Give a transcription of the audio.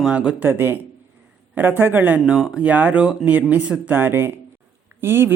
ಆಗುತ್ತದೆ. ರಥಗಳನ್ನು ಯಾರು ನಿರ್ಮಿಸುತ್ತಾರೆ? ಈ.